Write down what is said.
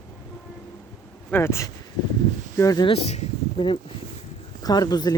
Evet. Gördüğünüz benim karpuz.